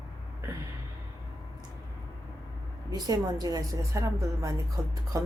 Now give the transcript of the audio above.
미세먼지가 있으니까 사람들 많이.